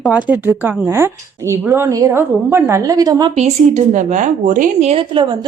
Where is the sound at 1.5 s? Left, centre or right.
Right.